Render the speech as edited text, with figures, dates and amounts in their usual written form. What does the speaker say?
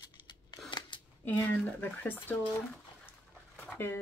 And the crystal is